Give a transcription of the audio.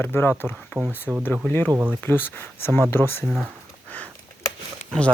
Карбюратор повністю відрегулювали, плюс сама дросельна. Ну, зараз.